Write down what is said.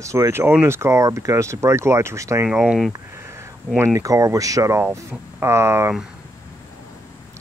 Switch on this car because the brake lights were staying on when the car was shut off.